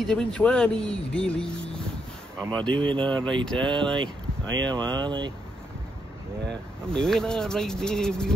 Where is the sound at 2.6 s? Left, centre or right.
Centre.